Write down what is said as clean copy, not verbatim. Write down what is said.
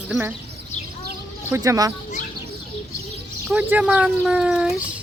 Değil mi? Kocaman. Kocamanmış.